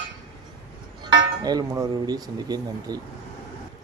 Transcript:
மேலும் இன்னொரு வீடியோ சந்திக்கிறேன். நன்றி.